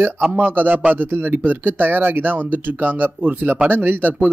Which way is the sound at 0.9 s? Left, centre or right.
Right.